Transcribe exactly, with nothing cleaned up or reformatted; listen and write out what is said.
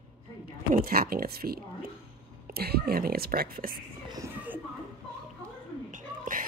I'm tapping his feet. Having his breakfast.